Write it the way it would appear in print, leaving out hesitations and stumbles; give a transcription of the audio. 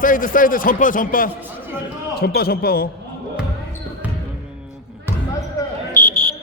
사이드 사이드 전파 전파 전파 전파.